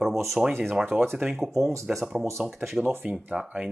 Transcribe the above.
Promoções em smartwatches e também cupons dessa promoção que está chegando ao fim, tá?